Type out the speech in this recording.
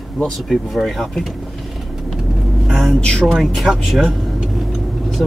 Lots of people very happy. And try and capture some